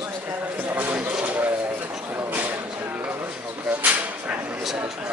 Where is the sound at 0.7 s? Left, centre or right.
Right.